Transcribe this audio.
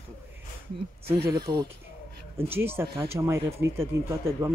Sângele pe ochi. În cinstea ta, cea mai răvnită din toate, Doamne,